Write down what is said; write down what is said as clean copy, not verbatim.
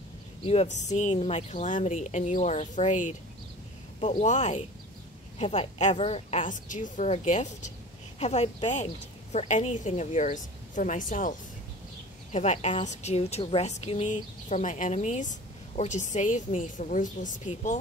You have seen my calamity and you are afraid. But why? Have I ever asked you for a gift? Have I begged for anything of yours for myself? Have I asked you to rescue me from my enemies or to save me from ruthless people?